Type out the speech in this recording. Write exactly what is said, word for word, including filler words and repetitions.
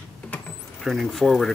Turning forward.